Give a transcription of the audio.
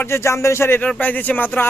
যে জামদানি শাড়ি, এটার প্রাইস দিচ্ছি মাত্র।